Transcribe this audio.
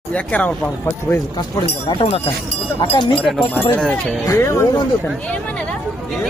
ఎక్క రావాలి పాపం, ఫస్ట్ ప్రైజ్ కష్టపడింది. అట్ట ఉండు అక్క. అక్క, నీకే ఫస్ట్ ప్రైజ్. ఏముంది?